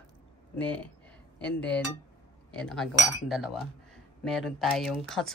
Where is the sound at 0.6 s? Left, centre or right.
Centre.